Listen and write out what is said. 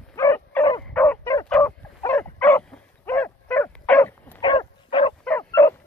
(no speech)